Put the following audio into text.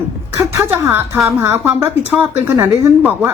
ถ้าจะถามหาความรับผิดชอบกันขนาดนี้ฉันบอกว่า